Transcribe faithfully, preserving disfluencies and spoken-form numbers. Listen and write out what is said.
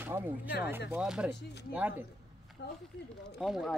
آمو چون باید بره درده. آمو.